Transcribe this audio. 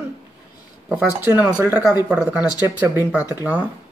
இப்போ ஃபஸ்ட்டு நம்ம filter coffee போடுறதுக்கான ஸ்டெப்ஸ் எப்படின்னு பார்த்துக்கலாம்.